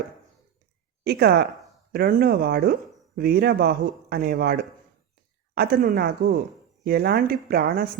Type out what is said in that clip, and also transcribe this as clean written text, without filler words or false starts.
ఇక రెండోవాడు వీరబాహు అనేవాడు. అతను నాకు ఎలాంటి ప్రాణ